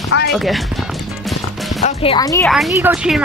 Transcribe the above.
Alright. Okay. Okay, I need to go change.